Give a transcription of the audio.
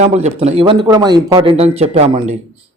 చెప్తున్నా. ఇవన్నీ కూడా మనం ఇంపార్టెంట్ అని చెప్పామండి.